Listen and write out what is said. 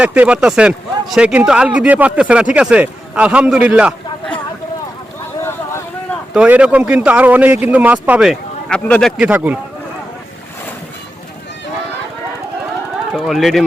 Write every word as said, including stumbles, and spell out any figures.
দেখতেই পারতেছেন, সে কিন্তু আলগি দিয়ে পারতেছে না, ঠিক আছে, আলহামদুলিল্লাহ। তো এরকম কিন্তু আরো অনেকে কিন্তু মাছ পাবে, আপনারা দেখতে থাকুন। তো অলরেডি।